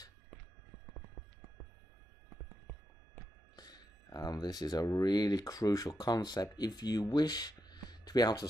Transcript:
And this is a really crucial concept if you wish to be able to